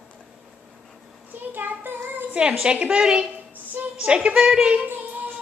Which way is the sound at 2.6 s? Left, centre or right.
Right.